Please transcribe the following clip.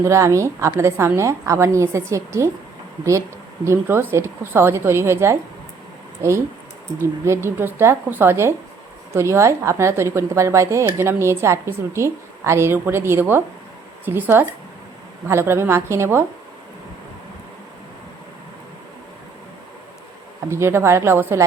বন্ধুরা, আমি আপনাদের সামনে আবার নিয়ে এসেছি একটি ব্রেড ডিম টোস্ট। এটি খুব সহজে তৈরি হয়ে যায়। এই ব্রেড ডিম টোস্টটা খুব সহজে তৈরি হয়, আপনারা তৈরি করে নিতে পারেন বাড়িতে। এর জন্য আমি নিয়েছি 8 পিস রুটি, আর এর উপরে দিয়ে দেবো চিলি সস। ভালো করে আমি মাখিয়ে নেব। আর ভিডিওটা ভালো লাগলে অবশ্যই।